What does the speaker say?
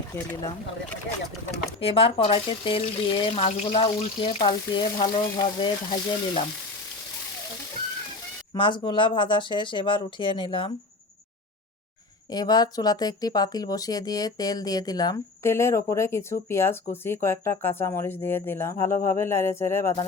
মেখে নিলাম। এবার কড়াইতে তেল দিয়ে মাছগুলা উল্টিয়ে পাল্টিয়ে ভালোভাবে ভাজিয়ে নিলাম। মাছগুলা ভাজা শেষ, এবার উঠিয়ে নিলাম। এবার চুলাতে একটি পাতিল বসিয়ে দিয়ে তেল দিয়ে দিলাম। তেলের ওপরে কিছু পেঁয়াজ কুচি, কয়েকটা কাঁচামরিচ দিয়ে দিলাম। ভালোভাবে লাড়ে চেড়ে বাদামি।